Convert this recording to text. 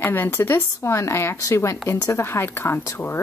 And then to this one, I actually went into the hide contour.